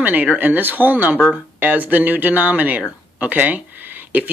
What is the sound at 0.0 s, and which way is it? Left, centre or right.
Speech, right.